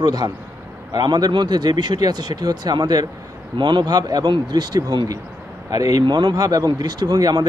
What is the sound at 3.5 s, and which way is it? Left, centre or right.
Speech, right.